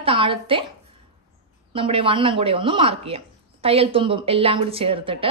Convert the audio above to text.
താഴത്തെ നമ്മുടെ വണ്ണം കൂടെ ഒന്ന് മാർക്ക് ചെയ്യാം. തയ്യൽ തുമ്പും എല്ലാം കൂടി ചേർത്തിട്ട്.